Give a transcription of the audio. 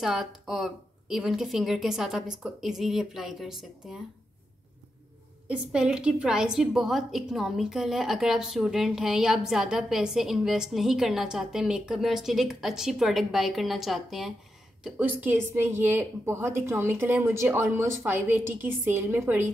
साथ और इवन के फिंगर के साथ आप इसको इजीली अप्लाई कर सकते हैं। इस पैलेट की प्राइस भी बहुत इकनॉमिकल है। अगर आप स्टूडेंट हैं या आप ज़्यादा पैसे इन्वेस्ट नहीं करना चाहते हैं मेकअप में और स्टिल एक अच्छी प्रोडक्ट बाय करना चाहते हैं तो उस केस में ये बहुत इकनॉमिकल है। मुझे ऑलमोस्ट 580 की सेल में पड़ी।